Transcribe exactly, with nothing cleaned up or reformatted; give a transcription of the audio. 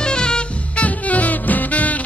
(no speech)